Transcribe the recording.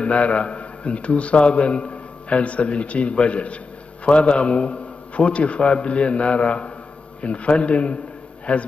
Naira in 2017 budget. Furthermore, 45 billion naira in funding has